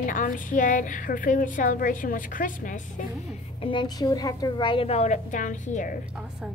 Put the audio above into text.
She had her favorite celebration was Christmas, and then she would have to write about it down here. Awesome.